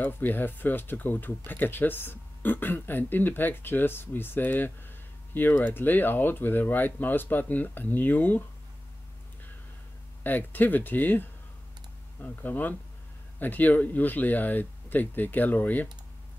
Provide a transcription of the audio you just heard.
We have first to go to packages, and in the packages we say here at layout with the right mouse button, a new activity. Oh, come on. And here usually I take the gallery.